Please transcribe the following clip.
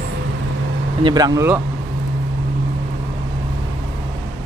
Menyeberang dulu.